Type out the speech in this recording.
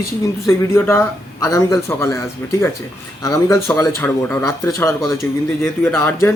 কিন্তু সেই ভিডিওটা আগামীকাল সকালে আসবে, ঠিক আছে? আগামীকাল সকালে ছাড়বো, ওটা রাত্রে ছাড়ার কথা ছিল, কিন্তু যেহেতু এটা আর্জেন্ট।